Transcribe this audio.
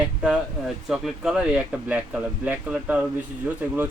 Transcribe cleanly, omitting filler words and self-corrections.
একটা chocolate colour, এই একটা black colour. Black কালারটা আরো বেশি জোস। এগুলো।